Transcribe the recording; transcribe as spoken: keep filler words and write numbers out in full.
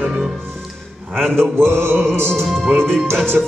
And the world will be better.